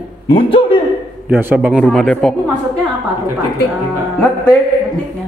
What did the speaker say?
Muncul dia. Jasa bangun rumah Depok. Maksudnya apa tuh, Pak? Ngetik. Ngetiknya.